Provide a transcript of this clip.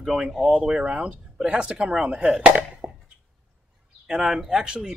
Going all the way around, but it has to come around the head. And I'm actually